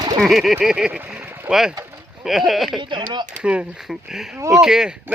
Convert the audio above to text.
ไป โอเค